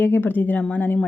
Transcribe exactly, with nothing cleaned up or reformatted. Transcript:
ಹೇಗೆ ಬರ್ತಿದ್ದೀರಮ್ಮ, ನನಗೆ.